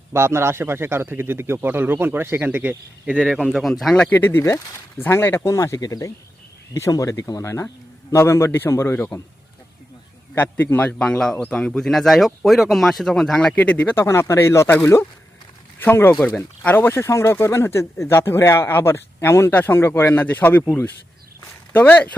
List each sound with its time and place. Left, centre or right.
0.1 s a man's voice: right
3.4 s speech: centre
4.1 s speech: left
5.5 s a man's voice: left
10.3 s a man's voice: left
14.0 s a man's voice: left
16.9 s a man's voice: left
21.4 s a sound: left